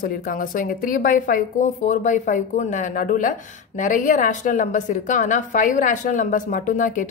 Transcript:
சொல்லியிருக்காங்க. ஸோ இங்கே 3/5க்கும் 4/5க்கும் நடுவில் நிறைய ரேஷ்னல் நம்பர்ஸ் இருக்குது. ஆனால் 5 ரேஷ்னல் நம்பர்ஸ் மட்டும்தான்.